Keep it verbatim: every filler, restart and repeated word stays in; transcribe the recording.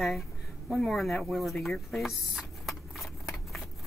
Okay, one more on that Wheel of the Year, please.